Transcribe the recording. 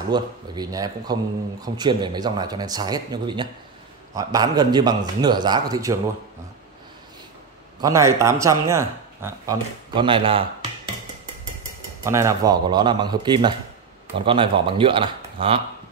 Luôn, bởi vì nhà em cũng không chuyên về mấy dòng này cho nên xả hết nha quý vị nhé. Đó, bán gần như bằng nửa giá của thị trường luôn. Đó. Con này 800 nhá. Đó, con này là vỏ của nó là bằng hợp kim này, còn con này vỏ bằng nhựa này. Đó.